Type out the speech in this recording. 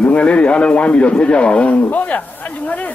လူငယ်လေးတွေအားလုံးဝိုင်းပြီးတော့ ဖျက်ကြပါဦးလို့။ ဟုတ်ဗျာ၊ လူငယ်လေး။